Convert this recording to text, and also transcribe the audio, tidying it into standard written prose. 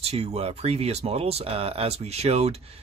To previous models, as we showed.